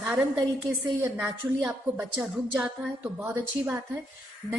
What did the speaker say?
साधारण तरीके से या नेचुरली आपको बच्चा रुक जाता है तो बहुत अच्छी बात है।